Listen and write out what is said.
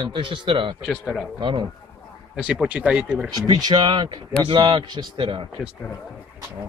To je šesterák. Šesterák. Ano. Jestli počítají ty vrchní. Špičák, vidlák, šesterák. Šesterák. No.